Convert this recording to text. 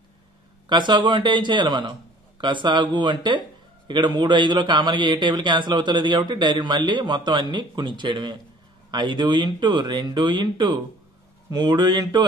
కసాగు అంటే ఏం చేయాలి మనం? కసాగు అంటే ఇక్కడ 3 5లో కామన్గా ఏ టేబుల్ క్యాన్సిల్ అవుతలేదు కాబట్టి డైరెక్ట్ మళ్ళీ మొత్తం అన్ని గుణించేయడమే. 5 into 2 into 3 into.